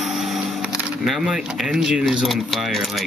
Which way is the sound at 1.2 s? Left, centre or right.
Centre.